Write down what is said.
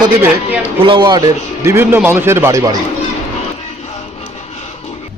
দিবে খোলা ওয়ার্ডের বিভিন্ন মানুষের বাড়ি বাড়ি।